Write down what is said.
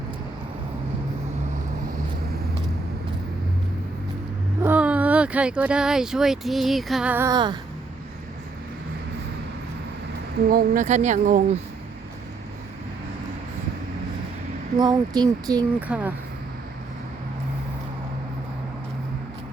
ใครก็ได้ช่วยทีค่ะ งงนะคะเนี่ยงง งงจริงๆค่ะ